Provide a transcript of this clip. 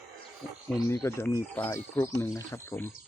มุมนี้ก็จะมีปลาอีกกลุ่มหนึ่งนะครับผม